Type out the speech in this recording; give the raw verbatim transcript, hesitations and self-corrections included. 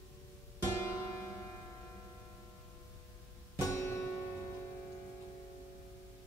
(no speech)